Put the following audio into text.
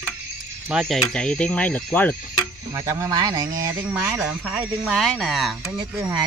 Quá trời chạy tiếng máy lực quá lực. Mà trong cái máy này nghe tiếng máy là em phái tiếng máy nè. Thứ nhất, thứ hai.